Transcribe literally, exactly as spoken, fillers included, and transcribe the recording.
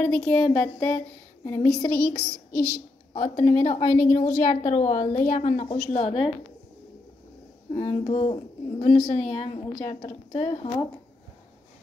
Bitta mana Mister X ish oti nima edi, oynagini o'zgartirib oldi, yaqinda qo'shiladi. Bu bunisini ham o'zgartiribdi. Hop.